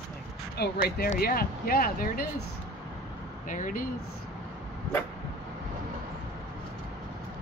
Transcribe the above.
Oh, right there. Yeah, there it is. There it is.